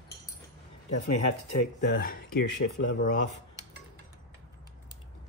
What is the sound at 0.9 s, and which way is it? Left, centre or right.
Speech, left.